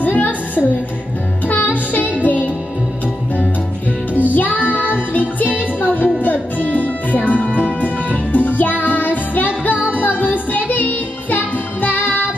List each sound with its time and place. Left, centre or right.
0.0 s music: left
4.1 s music: left